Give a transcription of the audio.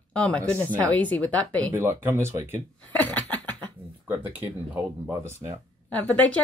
Oh my goodness, how easy would that be? It'd be like, come this way, kid. Grab the kid and hold him by the snout. But they